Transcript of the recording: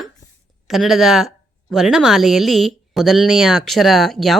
ಕನ್ನಡದ ವರ್ಣಮಾಲೆಯಲ್ಲಿ ಮೊದಲನೆಯ ಅಕ್ಷರ ಯಾವ?